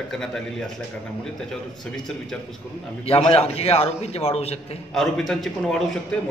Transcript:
करण्यात आलेली असल्या कारणामुळे त्याच्यावर सविस्तर विचारपूस करून आम्ही यामध्ये आणखी काही आरोपींची वाढ होऊ शकते? आरोपितांची पण वाढ होऊ शकते.